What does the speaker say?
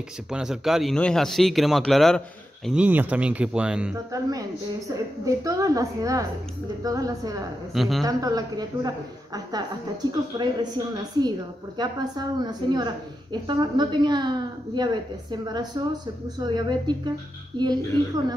Que se pueden acercar y no es así, queremos aclarar, hay niños también que pueden... Totalmente, de todas las edades, de todas las edades, tanto la criatura hasta chicos por ahí recién nacidos, porque ha pasado una señora, no tenía diabetes, se embarazó, se puso diabética y el hijo